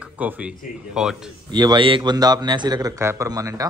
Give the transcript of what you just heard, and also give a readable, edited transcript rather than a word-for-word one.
Coffee hot. ये भाई एक बंदा आपने ऐसे रख रखा है परमानेंट।